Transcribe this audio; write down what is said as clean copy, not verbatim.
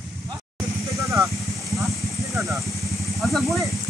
Ha? Teka na. Ha? Teka na. Asal boleh?